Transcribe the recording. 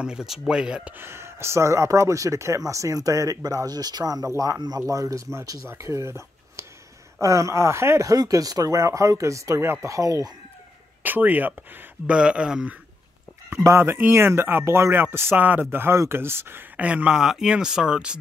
If it's wet. So I probably should have kept my synthetic, but I was just trying to lighten my load as much as I could. I had Hokas throughout the whole trip, but by the end I blowed out the side of the Hokas, and my inserts.